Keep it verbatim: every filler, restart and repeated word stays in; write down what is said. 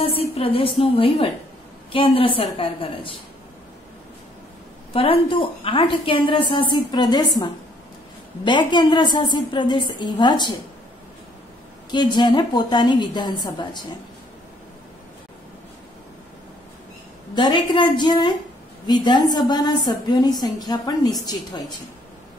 શાસિત પ્રદેશનો વહીવટ કેન્દ્ર સરકાર કરે છે, પરંતુ આઠ કેન્દ્ર શાસિત પ્રદેશમાં બે કેન્દ્ર શાસિત પ્રદેશ એવા છે કે જેને પોતાની વિધાનસભા છે. દરેક રાજ્યને વિધાનસભાના સભ્યોની સંખ્યા પણ નિશ્ચિત હોય છે.